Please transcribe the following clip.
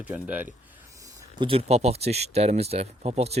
Göndəririk. Bu cür papaq çeşidlərimiz də. Papaq.